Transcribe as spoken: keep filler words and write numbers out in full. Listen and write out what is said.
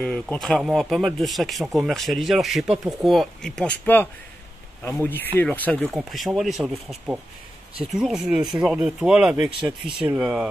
Euh, contrairement à pas mal de sacs qui sont commercialisés, alors je sais pas pourquoi ils pensent pas à modifier leur sac de compression, voilà les sacs de transport. C'est toujours ce, ce genre de toile avec cette ficelle.